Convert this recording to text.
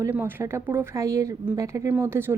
মশলাটা পুরো ফ্রাইয়ের ব্যাটারের মধ্যে চলে।